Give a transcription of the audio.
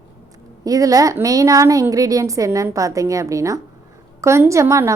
இதில் மெயினான இன்க்ரீடியன்ட்ஸ் என்னன்னு பார்த்தீங்க அப்படின்னா, கொஞ்சமாக.